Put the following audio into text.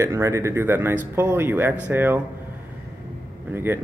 Getting ready to do that nice pull, you exhale. When you're getting